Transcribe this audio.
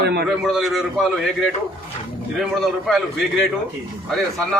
2320 రూపాయలు ఏ గ్రేటు, 2300 రూపాయలు B great. అదే సన్న.